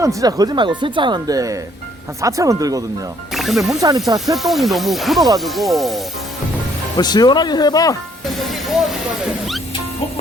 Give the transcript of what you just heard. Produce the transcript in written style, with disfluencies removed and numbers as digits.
진짜 거짓말고 세차하는데 한 4,000원 들거든요. 근데 문찬이 차 새똥이 너무 굳어가지고 뭐 시원하게 해봐.